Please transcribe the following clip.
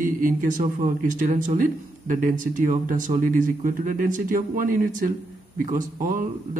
In case of crystalline solid, the density of the solid is equal to the density of one unit cell, because all the